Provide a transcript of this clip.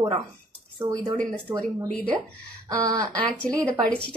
போகிறான். ஸோ இதோட இந்த ஸ்டோரி முடியுது. ஆக்சுவலி இதை படிச்சுட்டு.